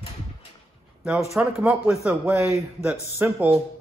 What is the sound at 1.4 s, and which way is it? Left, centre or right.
A man's voice, centre.